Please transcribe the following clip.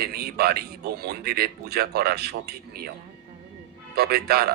নিই বাড়ি ও মন্দিরে পূজা করার সঠিক নিয়ম। তবে তার।